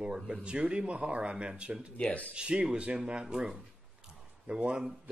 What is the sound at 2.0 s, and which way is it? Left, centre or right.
Speech, left.